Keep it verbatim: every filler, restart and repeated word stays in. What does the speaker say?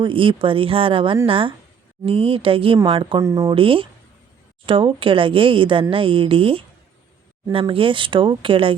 ಈ ಪರಿಹಾರವನ್ನು ನೀಟಾಗಿ ಮಾಡ್ಕೊಂಡು ನೋಡಿ. ಸ್ಟವ್ ಕೆಳಗೆ ಇದನ್ನು ಇಡಿ. ನಮಗೆ ಸ್ಟವ್ ಕೆಳಗೆ.